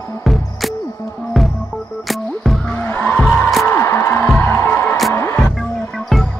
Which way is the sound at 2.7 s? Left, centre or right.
Centre.